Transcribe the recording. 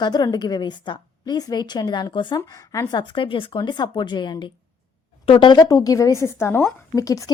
కాదు, రెండు give away ఇస్తా. ప్లీజ్ వెయిట్ చేయండి దానికోసం. అండ్ సబ్స్క్రైబ్ చేసుకోండి, సపోర్ట్ చేయండి. టోటల్గా 2 గివ్ అవేస్ ఇస్తాను మీ కిడ్స్కి.